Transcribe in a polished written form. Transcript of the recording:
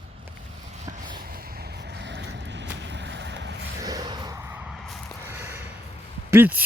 Під